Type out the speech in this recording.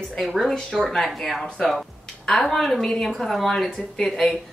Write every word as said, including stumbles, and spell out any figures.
It's a really short nightgown, so I wanted a medium because I wanted it to fit a